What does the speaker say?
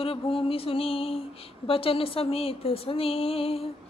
भूमि सुनी बचन समेत सने।